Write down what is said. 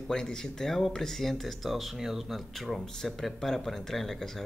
47º presidente de Estados Unidos, Donald Trump, se prepara para entrar en la Casa.